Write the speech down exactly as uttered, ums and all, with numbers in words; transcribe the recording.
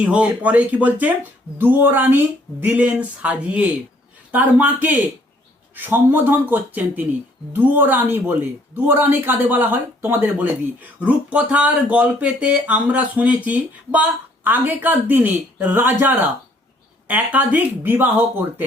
হোক। পরে কি বলছে? দুয়োরানী দিলেন সাজিয়ে। তার মাকে সম্বোধন করছেন তিনি দুয়োরানী বলে। দুয়োরানী কাদের বলা হয় তোমাদের বলে দিই। রূপকথার গল্পেতে আমরা শুনেছি বা আগেকার দিনে রাজারা একাধিক বিবাহ করতেন।